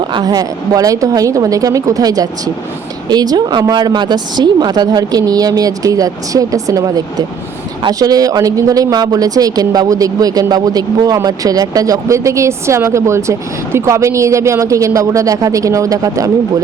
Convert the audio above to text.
হ্যাঁ, বলাই তো হয়নি তোমাদেরকে আমি কোথায় যাচ্ছি। এই যে আমার মাতাশ্রী মাতাধরকে নিয়ে আমি আজকেই যাচ্ছি একটা সিনেমা দেখতে। আসলে অনেকদিন ধরেই মা বলেছে একেন বাবু দেখবো, একেন বাবু দেখবো। আমার ট্রেলারটা যবে থেকে এসছে আমাকে বলছে তুই কবে নিয়ে যাবি আমাকে একেন বাবুটা দেখাতে, একেন বাবু দেখাতে। আমি বলে